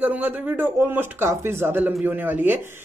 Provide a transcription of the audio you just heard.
करूंगा तो video almost काफी ज्यादा लंबी होने वाली है।